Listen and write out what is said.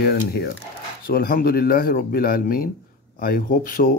And here. So Alhamdulillah Rabbil Alameen. I hope so.